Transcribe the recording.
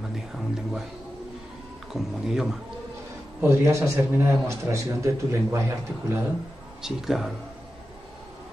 Maneja un lenguaje como un idioma. ¿Podrías hacerme una demostración de tu lenguaje articulado? Sí, claro.